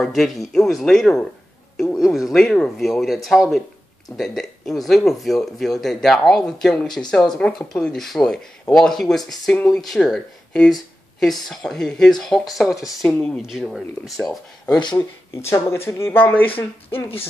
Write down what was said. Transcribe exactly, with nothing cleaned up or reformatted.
Or did he? It was later. It, it was later revealed that Talbot that, that it was later revealed, revealed that, that all of Gamma Legion cells weren't completely destroyed, and while he was seemingly cured, his his his Hulk cells were seemingly regenerating himself. Eventually, he turned back into the Abomination and he